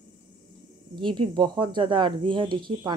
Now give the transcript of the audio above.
ये भी बहुत ज़्यादा अर्दी है, देखिए।